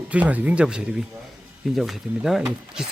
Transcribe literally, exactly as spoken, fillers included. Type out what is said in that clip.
조심하세요. 윙 잡으셔야 돼요. 윙, 윙 잡으셔야 됩니다. 예, 기스.